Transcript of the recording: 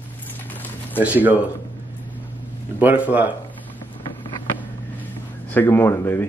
There she goes. Butterfly. Say good morning, baby.